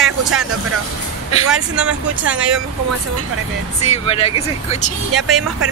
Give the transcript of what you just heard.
Escuchando, pero igual si no me escuchan, ahí vemos cómo hacemos para que... Sí, para que se escuche. Ya pedimos permiso.